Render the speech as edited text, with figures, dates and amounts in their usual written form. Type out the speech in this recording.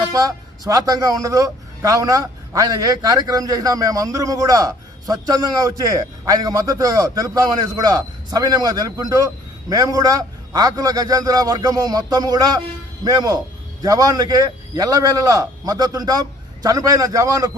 తప్ప స్వార్థంగా ఉండదు. కావున ఆయన ఏ కార్యక్రమం చేసినా మేమందరము కూడా స్వచ్ఛందంగా వచ్చి ఆయనకు మద్దతు తెలుపుతామనేసి కూడా సవినయంగా తెలుపుకుంటూ, మేము కూడా ఆకుల గజేంద్ర వర్గము మొత్తం కూడా మేము జవాన్లకి ఎల్లవేళలా మద్దతుంటాం. చనిపోయిన జవాన్ల.